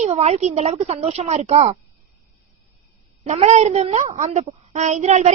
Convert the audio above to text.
இவ வாழ்க்கை இந்த அளவுக்கு சந்தோஷமா இருக்கா? நம்மளா இருந்தோம்னா அந்த இது நாள் வரைக்கும்.